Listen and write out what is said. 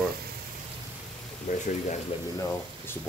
Make sure you guys let me know. It's your boy.